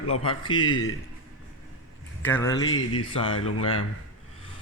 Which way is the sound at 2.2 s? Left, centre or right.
Centre.